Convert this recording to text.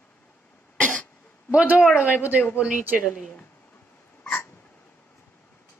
वो दौड़ गई, वो देखो वो नीचे डली है।